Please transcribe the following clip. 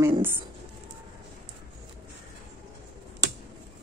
Comments.